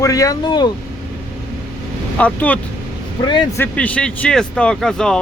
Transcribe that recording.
Бур'яну, а тут, в принципі, ще й чисто оказалось.